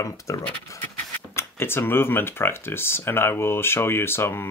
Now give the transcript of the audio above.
Jump the rope. It's a movement practice, and I will show you some